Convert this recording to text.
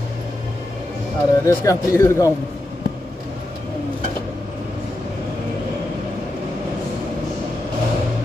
Det ska jag inte ljuga om.